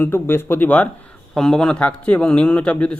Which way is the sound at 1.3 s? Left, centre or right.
Centre.